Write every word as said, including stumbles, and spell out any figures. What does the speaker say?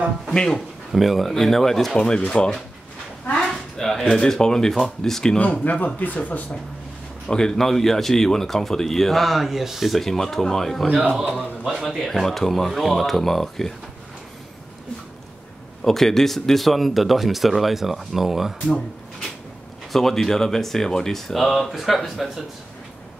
Male. Male. You never had this problem before? Huh? Yeah, You had this problem before? This skin one? No, never. This is the first time. Okay, now you actually you want to come for the ear. Ah, yes. It's a hematoma, you call it. Yeah, hold on, hold on. One, one thing at a time. Hematoma, hematoma, okay. Okay, this this one, the dog him sterilized or not? No. Uh. No. So what did the other vet say about this? Uh, Uh, prescribe this medicines.